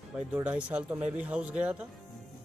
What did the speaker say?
भाई 2-2.5 साल तो मैं भी हाउस गया था।